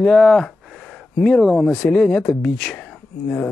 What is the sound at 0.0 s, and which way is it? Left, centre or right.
Speech, centre.